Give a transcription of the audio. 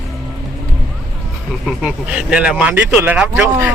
เนี่ยแหละมันที่สุดแล้วครับ